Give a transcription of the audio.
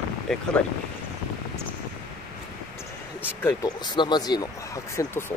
かなりしっかりと砂混じりの白線塗装。